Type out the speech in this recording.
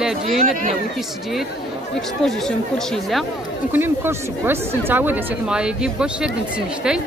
Ad d-nawi tislit, l'exposition, kulci yella. Nekkni mkul aseggas nettɛawad-as i tmeɣra-agi bac ad d-nesmektay.